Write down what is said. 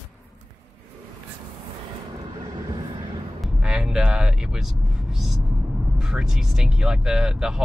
And it was pretty stinky. Like the